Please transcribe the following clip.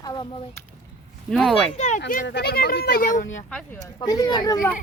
આવામાં ભાઈ. ન હોય. ક્રિકેટ રમવા જવું, ક્રિકેટ રમવા.